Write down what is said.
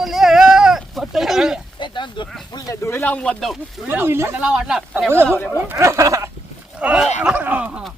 લે, પટાઈ દઉં લે. એ તમે દોડી લાવો, હું વાત દઉં. દોડી લાવો, આટલા લાવો, આટલા. લેબડા લાવો, લેબડા.